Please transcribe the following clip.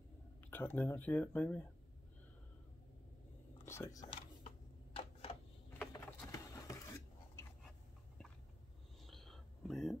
Continental kit, maybe? Sexy. Man.